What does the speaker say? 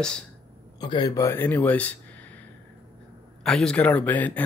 Okay, but anyways, I just got out of bed.